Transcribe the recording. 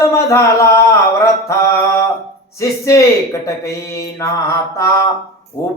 झाला व्रथा, शिष्ये कटके नाता.